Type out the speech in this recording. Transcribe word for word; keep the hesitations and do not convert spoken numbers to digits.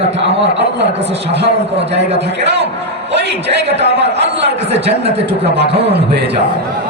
আমার আল্লাহর কাছে সাধারণ কোন জায়গা থাকে না, ওই জায়গাটা আমার আল্লাহর কাছে জান্নাতের টুকরা বাগান হয়ে যায়।